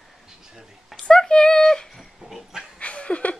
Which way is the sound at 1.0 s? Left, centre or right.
Centre.